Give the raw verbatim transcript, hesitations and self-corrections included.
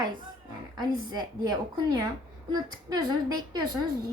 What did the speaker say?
Yani Alice diye okunuyor. Buna tıklıyorsunuz, bekliyorsunuz.